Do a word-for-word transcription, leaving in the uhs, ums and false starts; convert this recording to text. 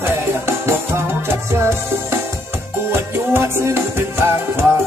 แต่พวกเขาจัดชัด บวชอยู่วัดซึ่งเป็นทางขวา